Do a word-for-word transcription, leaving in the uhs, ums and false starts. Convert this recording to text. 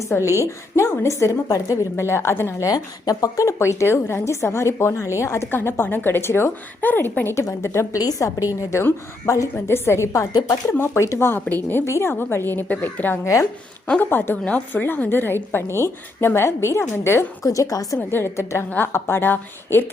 சொல்லி நான் அவனை சிரமப்படுத்த விரும்பலை. அதனால் நான் பக்கன்னு போயிட்டு ஒரு அஞ்சு சவாரி போனாலே அதுக்கான பணம் கிடைச்சிரும். நான் ரெடி பண்ணிட்டு வந்துடுறேன் ப்ளீஸ் அப்படின்னதும் வள்ளி வந்து சரி பார்த்து பத்திரமா போயிட்டு வா அப்படின்னு வீராவை வழி அனுப்பி வைக்கிறாங்க. அங்கே பார்த்தோம்னா ஃபுல்லாக வந்து ரைட் பண்ணி நம்ம வீரா வந்து கொஞ்சம் காசு வந்து எடுத்துடுறாங்க. அப்பாடா.